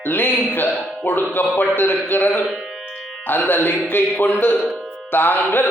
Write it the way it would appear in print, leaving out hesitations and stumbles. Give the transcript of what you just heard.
Link கொடுக்கப்பட்டிருக்கிறது. அந்த லிங்கை கொண்டு தாங்கள்